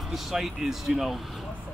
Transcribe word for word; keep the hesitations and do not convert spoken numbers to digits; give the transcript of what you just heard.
The site is, you know,